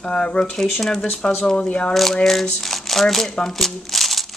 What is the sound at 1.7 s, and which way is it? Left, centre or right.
Speech, left.